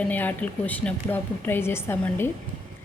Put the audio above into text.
యాటలు కోసినప్పుడు అప్పుడు ట్రై చేస్తామండి.